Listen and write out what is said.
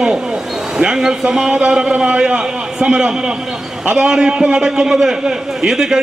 ഞങ്ങൾ സമാധാനപരമായ സമരം, അതാണ് ഇപ്പൊ നടക്കുന്നത്. ഇത്.